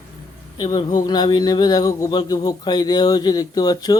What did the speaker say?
এবার ভোগ নামিয়ে নেবে। দেখো গোপালকে ভোগ খাইয়ে দেওয়া হয়েছে, দেখতে পাচ্ছ।